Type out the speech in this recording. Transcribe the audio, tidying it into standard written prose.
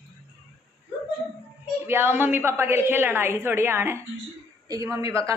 या mummy papa के खेलण आई थोड़ी आने, एक मम्मी पापा।